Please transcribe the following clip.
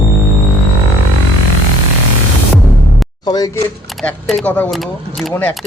সবাইকে একটাই কথা বলবো, জীবনে একটা।